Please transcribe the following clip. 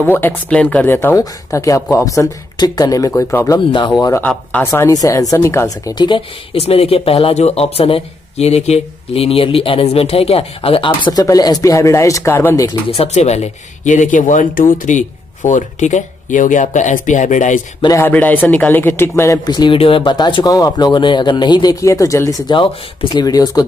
वो एक्सप्लेन कर देता हूं ताकि आपको ऑप्शन ट्रिक करने में कोई प्रॉब्लम ना हो और आप आसानी से आंसर निकाल सकें। ठीक है, इसमें देखिए पहला जो ऑप्शन है ये देखिए लीनियरली अरेंजमेंट है क्या। अगर आप सबसे पहले sp hybridised carbon देख लीजिए, सबसे पहले ये देखिए 1 2 3 4, ठीक है, ये हो गया आपका sp hybridise. मैंने हाइब्रिडाइजेशन निकालने की ट्रिक मैंने पिछली वीडियो में बता चुका हूं, आप लोगों ने अगर नहीं देखी है तो जल्दी से जाओ पिछली वीडियोस को।